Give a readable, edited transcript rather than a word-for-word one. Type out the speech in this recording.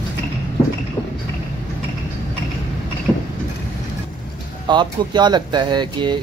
आपको क्या लगता है कि